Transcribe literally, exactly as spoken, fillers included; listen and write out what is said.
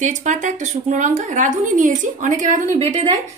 তেজপাতা, একটা শুকনো লঙ্কা, রাঁধুনি নিয়েছি। অনেকে রাঁধুনি বেটে দেয়।